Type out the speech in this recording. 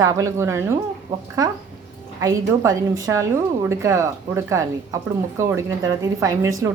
చేపల కూరను ఒక్క 5-10 నిమిషాలు ఉడకాలి. అప్పుడు ముక్క ఉడికిన తర్వాత ఇది 5 మినిట్స్లో.